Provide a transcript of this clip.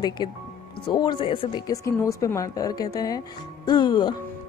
देख के ज़ोर से ऐसे देख के उसकी नोज़ पे मारता है और कहता है।